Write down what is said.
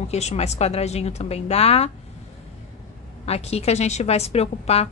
Um queixo mais quadradinho também dá. Aqui que a gente vai se preocupar.